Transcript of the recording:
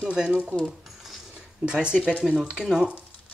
Обикновено около 25 минутки, но